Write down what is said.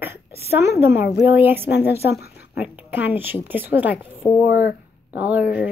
Some of them are really expensive, some are kind of cheap. This was like $4 or